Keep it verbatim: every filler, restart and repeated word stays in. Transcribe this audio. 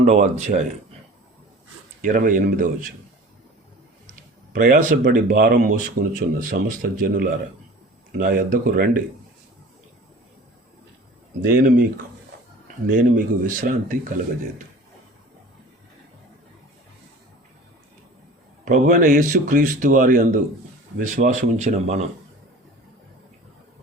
పదకొండవ అధ్యాయం ఇరవై ఎనిమిదవ వచనం. ప్రయాసపడి భారం మోసుకొనుచున్న సమస్త జనులారా, నా యొద్దకు రండి, నేను మీకు నేను మీకు విశ్రాంతి కలగజేతు. ప్రభు అయిన యేసుక్రీస్తు వారి యందు విశ్వాసం ఉంచిన మనం.